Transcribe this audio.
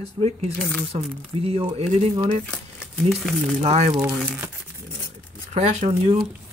Rig. He's gonna do some video editing on it. It needs to be reliable, and you know, if it crash on you,